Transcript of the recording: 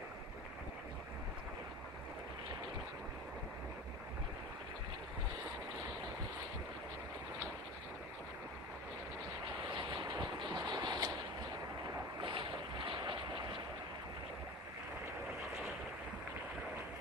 (no speech)